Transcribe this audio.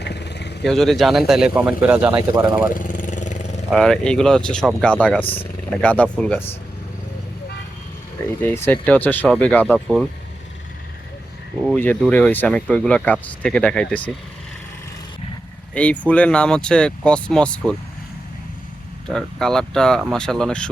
কেউ যদি জানেন তাহলে কমেন্ট করে জানাইতে পারেন আমার। আর এইগুলো হচ্ছে সব গাঁদা গাছ, মানে গাঁদা ফুল গাছ। এই যে এই সাইডটা হচ্ছে সবই গাঁদা ফুল। ওই যে দূরে হয়েছে, আমি একটু ওইগুলো কাছ থেকে দেখাইতেছি। এই ফুলের নাম হচ্ছে কসমস ফুল। এটার কালারটা মাশাআল্লাহ অনেক।